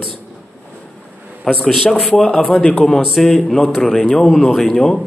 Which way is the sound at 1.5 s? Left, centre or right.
Centre.